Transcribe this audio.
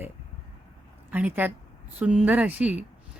आणि त्यात सुंदर अशी.